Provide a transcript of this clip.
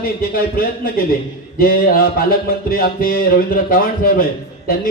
जे काही प्रयत्न केले, जे पालकमंत्री आमचे रवींद्र चव्हाण साहेब आहेत, त्यांनी.